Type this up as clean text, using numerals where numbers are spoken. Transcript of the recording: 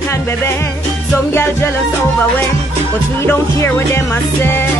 And baby, some girl jealous over way, but we don't care what them a say.